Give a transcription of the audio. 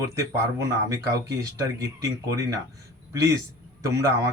করতে পারবো না, আমি কাউকে স্টার গিফটিং করি না, প্লিজ তোমরা আমাকে।